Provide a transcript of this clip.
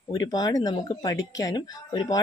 ഒരുപാട് നമുക്ക് പഠിക്കാനും ഒരുപാട്.